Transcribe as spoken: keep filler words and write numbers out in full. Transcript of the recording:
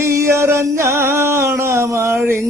അരഞ്ഞാണമഴിഞ്ഞ.